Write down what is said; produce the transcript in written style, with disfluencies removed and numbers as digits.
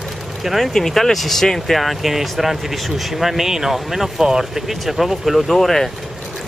Chiaramente in Italia si sente anche nei ristoranti di sushi, ma è meno forte. Qui c'è proprio quell'odore.